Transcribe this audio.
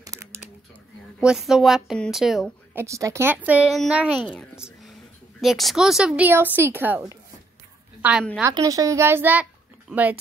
With the weapon, too. It's just I can't fit it in their hands. The exclusive DLC code. I'm not going to show you guys that, but it's